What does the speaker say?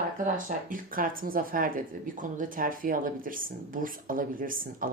Arkadaşlar ilk kartım zafer dedi. Bir konuda terfi alabilirsin, burs alabilirsin.